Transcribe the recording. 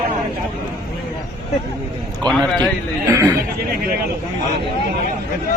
Corner kick.